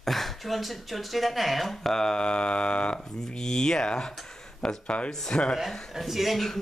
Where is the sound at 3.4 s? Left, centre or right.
Centre.